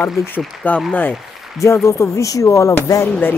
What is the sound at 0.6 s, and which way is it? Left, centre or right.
Speech, left.